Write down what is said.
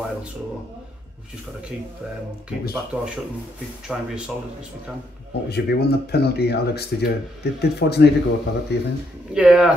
While, so we've just got to keep the back door shut and try and be as solid as we can. What was your view on the penalty, Alex? Did Fodds need to go for that, do you think? Yeah,